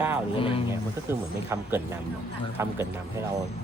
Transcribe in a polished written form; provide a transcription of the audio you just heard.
หรืออะไรอย่างเงี้ยมันก็คือเหมือนเป็นคำเกริ่นนำอะคำเกริ่นนำให้เรา